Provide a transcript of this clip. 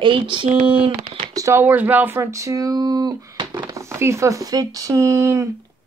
18, Star Wars Battlefront 2, FIFA 15.